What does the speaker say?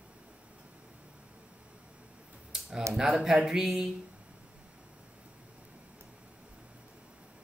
Another Pedri.